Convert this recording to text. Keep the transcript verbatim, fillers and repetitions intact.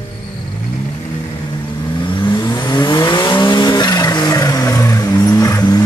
(no speech)